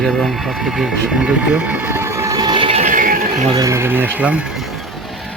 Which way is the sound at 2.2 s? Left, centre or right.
Right.